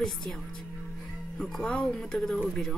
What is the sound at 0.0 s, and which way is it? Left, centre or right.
Speech, centre.